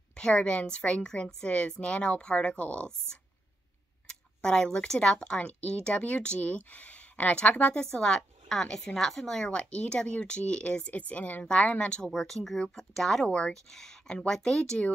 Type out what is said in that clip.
Parabens, fragrances, nanoparticles. But I looked it up on EWG, and I talk about this a lot. If you're not familiar what EWG is, it's an environmentalworkinggroup.org, and what they do